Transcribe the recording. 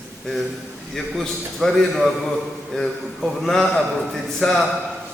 Якусь тварину або овна, або тельця.